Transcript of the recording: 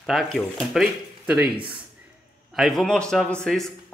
Tá aqui, ó. Comprei 3. Aí vou mostrar a vocês.